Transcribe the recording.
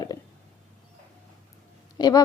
এভাবে।